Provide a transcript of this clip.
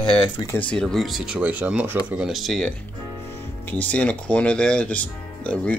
Here, if we can see the root situation, I'm not sure if we're going to see it. Can you see in the corner there, just the root?